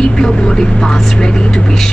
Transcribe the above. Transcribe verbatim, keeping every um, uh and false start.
Keep your boarding pass ready to be.